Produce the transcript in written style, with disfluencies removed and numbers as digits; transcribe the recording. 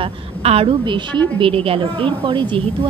আরও বেশি বেড়ে গেল। এরপরে যেহেতু